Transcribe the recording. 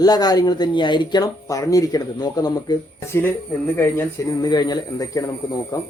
കാര്യങ്ങൾ തന്നെയായിരിക്കണം പറഞ്ഞിരിക്കുന്നത്. നോക്കാം നമുക്ക്. രാശിയിൽ നിന്ന് കഴിഞ്ഞാൽ, ശനി നിന്ന് കഴിഞ്ഞാൽ എന്തൊക്കെയാണ് നമുക്ക് നോക്കാം.